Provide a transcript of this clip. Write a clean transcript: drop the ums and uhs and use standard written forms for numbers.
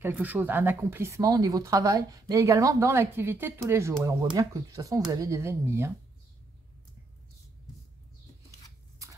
Quelque chose, un accomplissement au niveau travail, mais également dans l'activité de tous les jours. Et on voit bien que de toute façon, vous avez des ennemis. Hein.